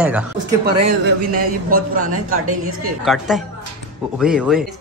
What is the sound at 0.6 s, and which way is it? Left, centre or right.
A man's voice, right.